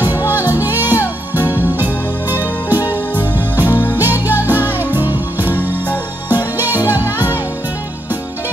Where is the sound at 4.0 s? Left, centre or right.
Right.